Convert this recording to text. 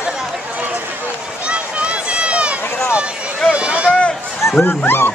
Take it off. Go, Thomas!